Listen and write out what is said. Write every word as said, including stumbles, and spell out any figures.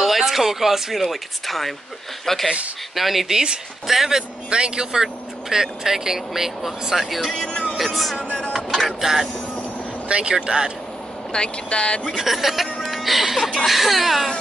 The lights come across me and I'm like, it's time. Okay, now I need these. David, thank you for taking me. Well, it's not you. It's your dad. Thank your dad. Thank you, Dad.